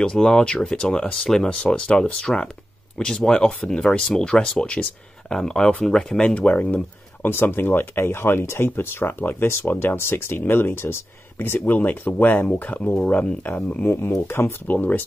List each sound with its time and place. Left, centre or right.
0.0 s speech: left
0.3 s speech: centre
1.1 s speech: centre
1.4 s speech: left
2.1 s speech: centre
6.2 s speech: left
7.2 s speech: left
11.5 s speech: left
13.6 s speech: left
13.8 s speech: left
14.7 s speech: left